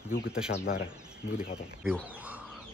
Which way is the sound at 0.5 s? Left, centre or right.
Left.